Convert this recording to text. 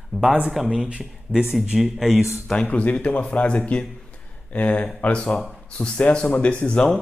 Basicamente, decidir é isso, tá? Inclusive tem uma frase aqui, olha só, sucesso é uma decisão.